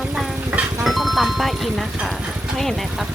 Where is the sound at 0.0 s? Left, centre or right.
Centre.